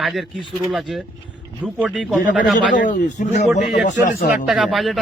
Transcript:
কাজের কি রোল আছে, 2 কোটি কত টাকা বাজেট, 2 কোটি 41 লাখ টাকা বাজেট।